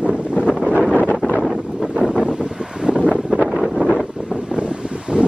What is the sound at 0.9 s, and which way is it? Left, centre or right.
Wind noise, left.